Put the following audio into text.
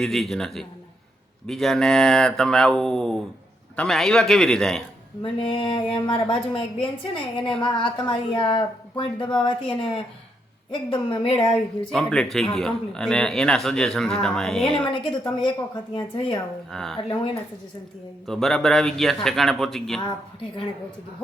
લીધી જ નથી. બીજાને તમે આવું, તમે આવ્યા કેવી રીતે અહીંયા? મને એ મારા બાજુમાં એક બેન છે ને, એને આ તમારી આ પોઈન્ટ દબાવવાથી એને એકદમ મેળે આવી ગયું છે. કમ્પ્લીટ થઈ ગયો. અને એના સજેશનથી તમે અહીંયા? એને મને કીધું તમે એક વખત ત્યાં જઈ આવો. એટલે હું એના સજેશનથી આવી. તો બરાબર આવી ગયા, ઠેકાણે પહોંચી ગયા? હા, ઠેકાણે પહોંચી ગયો.